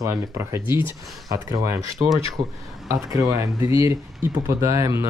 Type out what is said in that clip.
Вами проходить. Открываем шторочку, открываем дверь и попадаем на